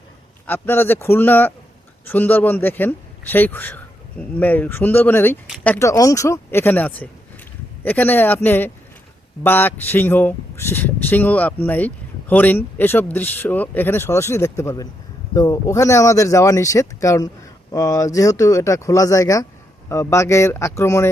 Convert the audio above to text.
আপনারা যে খুলনা সুন্দরবন দেখেন, সেই সুন্দরবনেরই একটা অংশ এখানে আছে। এখানে আপনি বাঘ, সিংহ আপনার হরিণ, এসব দৃশ্য এখানে সরাসরি দেখতে পারবেন। তো ওখানে আমাদের যাওয়া নিষেধ, কারণ যেহেতু এটা খোলা জায়গা, বাঘের আক্রমণে।